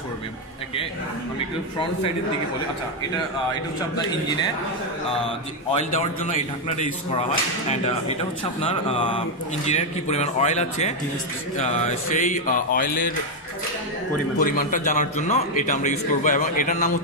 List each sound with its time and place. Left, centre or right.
6.8 s speech: centre
9.7 s a man's voice: centre
14.4 s a man's voice: left